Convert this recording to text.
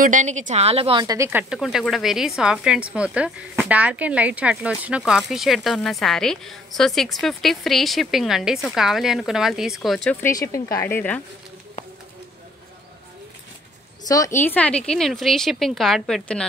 చూడడానికి చాలా బాగుంటుంది, కట్టుకుంటే కూడా very soft and smooth. Dark and light చార్ట్లో వచ్చిన కాఫీ షేడ్తో ఉన్న శారీ. So 650 free shipping అండి. సో కావాలి అనుకున్న వాళ్ళు తీసుకోవచ్చు. Free shipping card ఏదిరా? సో ఈ శారీకి నేను free shipping card పెడుతున్నాను.